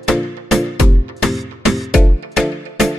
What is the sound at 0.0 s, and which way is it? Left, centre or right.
Music, centre.